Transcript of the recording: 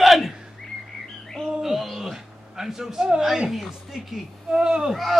Oh, I'm so slimy and sticky. Oh.